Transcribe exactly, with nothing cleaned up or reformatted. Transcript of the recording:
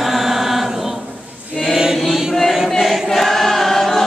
Que mi cruel pecado.